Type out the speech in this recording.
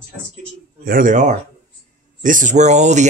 There they are. This is where all the